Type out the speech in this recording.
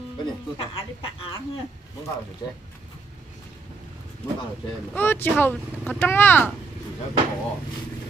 Cái này tôi Cả đi cả ha. Muốn vào rồi chế. Muốn vào rồi chế. Ơ, chị hậu có trong à. Chỉ có.